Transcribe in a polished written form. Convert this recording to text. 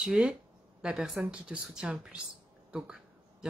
Tu es la personne qui te soutient le plus. Donc, bien